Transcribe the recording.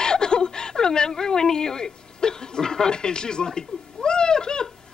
Oh, remember when he... Right, she's like, woo!